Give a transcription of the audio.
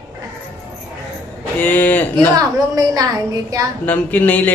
ये क्यों हम लोग नहीं नहाएंगे क्या? नमकीन नहीं ले।